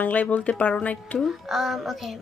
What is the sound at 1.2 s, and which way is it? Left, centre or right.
Speech, centre.